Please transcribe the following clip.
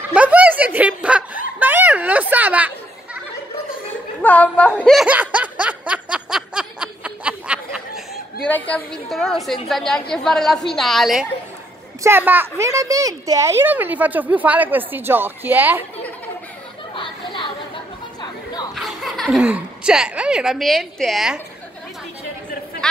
Ma voi siete ma io non lo so, ma... Mamma mia! Direi che hanno vinto loro senza neanche fare la finale. Cioè, ma veramente, io non ve li faccio più fare questi giochi, eh? Cioè, ma veramente, eh?